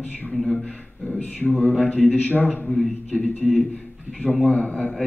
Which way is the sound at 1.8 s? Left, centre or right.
Left.